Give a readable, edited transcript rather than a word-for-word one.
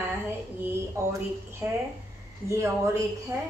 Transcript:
आया है, ये और एक है, ये और एक है।